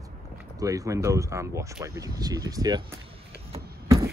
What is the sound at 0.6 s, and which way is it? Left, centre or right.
Speech, centre.